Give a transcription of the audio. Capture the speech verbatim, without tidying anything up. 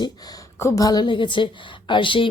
খুব ভালো লেগেছে। আর সেই।